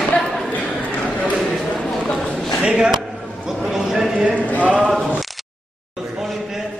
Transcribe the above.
Сега, во продолжение, дозволите.